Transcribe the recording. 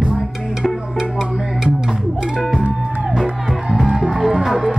Lightning flow to my man.